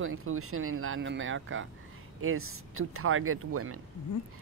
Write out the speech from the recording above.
Inclusion in Latin America is to target women.